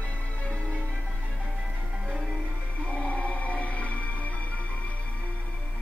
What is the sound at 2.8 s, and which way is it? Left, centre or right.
Music, left.